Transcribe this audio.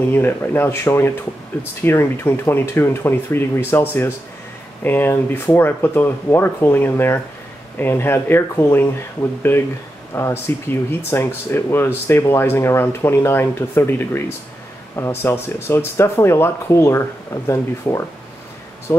Unit. Right now it's showing it's teetering between 22 and 23 degrees Celsius. And before I put the water cooling in there and had air cooling with big CPU heatsinks, it was stabilizing around 29 to 30 degrees Celsius. So it's definitely a lot cooler than before. So